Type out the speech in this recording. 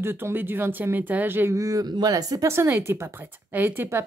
De tomber du 20e étage. Il y a eu, voilà, cette personne, elle n'était pas prête. Elle n'était pas